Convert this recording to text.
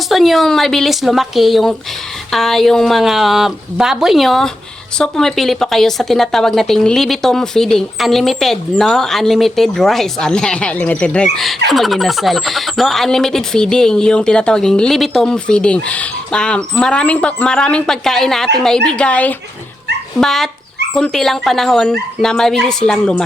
Gusto niyo mabilis lumaki yung mga baboy nyo, so pumipili po kayo sa tinatawag nating Libitum feeding. Unlimited, no? Unlimited rice. Unlimited rice. Manginasal. No? Unlimited feeding. Yung tinatawag ng Libitum feeding. Maraming pagkain na ating maibigay, but kunti lang panahon na mabilis lang lumaki.